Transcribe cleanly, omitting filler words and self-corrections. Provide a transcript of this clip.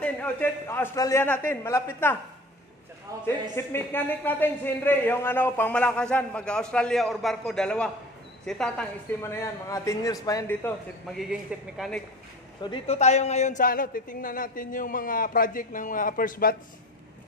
Oh, Chief, Australia natin, malapit na. Chief mechanic natin, si Henry, yung ano, pangmalakasan, mag-Australia or barko, dalawa. Si Tatang, estima na yan, mga 10 years pa yan dito, magiging chief mechanic. So dito tayo ngayon sa ano, titingnan natin yung mga project ng mga first batch.